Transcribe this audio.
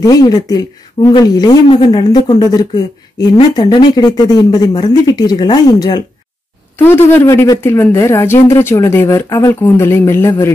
இதே இடத்தில் உங்கள் இளைய மகன் நடந்து கொண்டதற்கு என்ன தண்டனை கிடைத்தது என்பதை மறந்துவிட்டீர்களா என்றாள். தூதுவர் வடிவத்தில் வந்த ராஜேந்திர சோழதேவர் அவள் கூந்தலை மெல்ல வருடி.